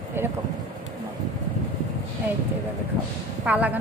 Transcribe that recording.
এরকম, এই তো এভাবে খাও, পা লাগানো।